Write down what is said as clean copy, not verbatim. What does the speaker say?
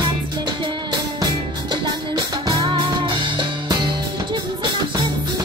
Tanzfläche und dann im Spagat. Die Typen sind am Schwitzen.